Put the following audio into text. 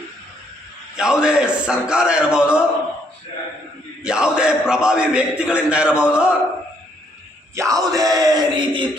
ಯಾವುದೇ ಸರ್ಕಾರ ಇರಬಹುದು, ಯಾವುದೇ ಪ್ರಭಾವಿ ವ್ಯಕ್ತಿಗಳಿಂದ ಇರಬಹುದು, ಯಾವುದೇ ರೀತಿ.